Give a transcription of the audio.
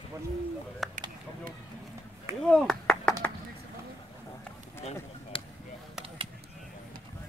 Ingo!